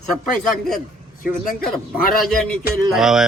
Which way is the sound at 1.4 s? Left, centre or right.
Left.